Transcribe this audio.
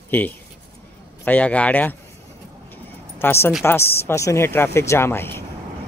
ही आता या गाड्या तासन तासपासून हे ट्रॅफिक जाम आहे.